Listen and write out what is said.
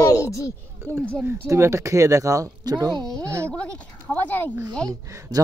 তুমি একটা খেয়ে দেখাও ছোট। এগুলো কি খাওয়া যায় নাকি?